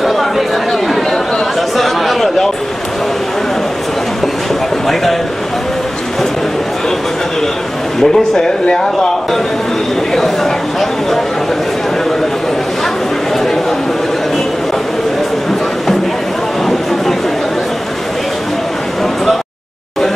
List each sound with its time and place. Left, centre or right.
0.0 s chatter: centre
1.8 s chatter: centre
8.0 s speech: centre
10.1 s speech: centre